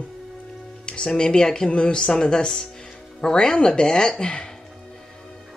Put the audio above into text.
So maybe I can move some of this around a bit.